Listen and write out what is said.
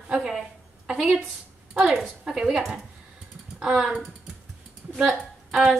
Okay. I think it's... Oh, there it is. Okay, we got Ben. But as